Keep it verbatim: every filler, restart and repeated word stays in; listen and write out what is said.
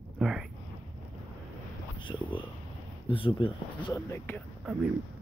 Alright. So, uh, this will be like Sunday. I mean,